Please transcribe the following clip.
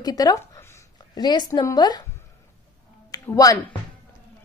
की तरफ। Race number 1।